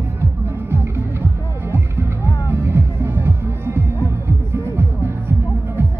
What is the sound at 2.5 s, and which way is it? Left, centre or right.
Music, right.